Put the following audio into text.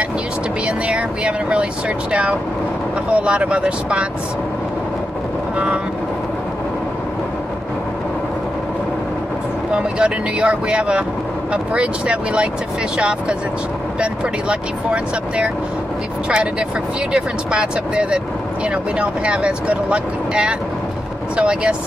Used to be in there. We haven't really searched out a whole lot of other spots. When we go to New York, we have a bridge that we like to fish off because it's been pretty lucky for us up there. We've tried a few different spots up there that, you know, we don't have as good a luck at. So I guess